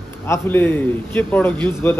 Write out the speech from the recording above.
आफूले के product use.